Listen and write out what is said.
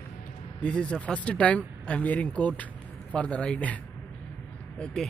This is the first time I'm wearing coat for the ride. Okay.